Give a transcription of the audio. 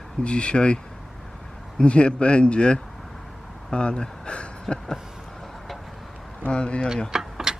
Dzisiaj nie będzie, ale jaja.